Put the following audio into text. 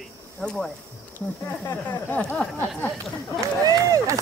Oh boy.